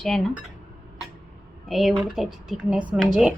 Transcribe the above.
आहे ना, एवढी त्याची थिकनेस म्हणजे.